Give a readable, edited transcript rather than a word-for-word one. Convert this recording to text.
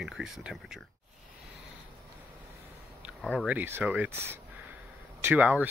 Increase the temperature. Alrighty, so it's 2 hours.